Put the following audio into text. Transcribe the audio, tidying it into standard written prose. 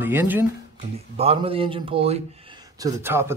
The engine, from the bottom of the engine pulley to the top of